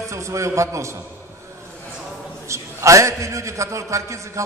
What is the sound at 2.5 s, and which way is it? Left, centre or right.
A man's voice, right.